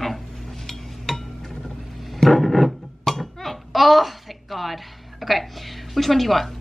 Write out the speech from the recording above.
Oh. Oh, thank God. Okay, which one do you want?